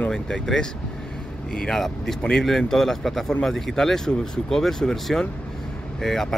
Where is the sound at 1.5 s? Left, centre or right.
Centre.